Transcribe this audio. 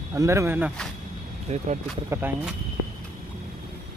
अंदर में है ना, तो थोड़ा टिकट कटाएंगे।